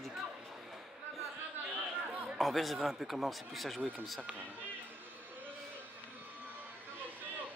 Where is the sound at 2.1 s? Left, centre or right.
Right.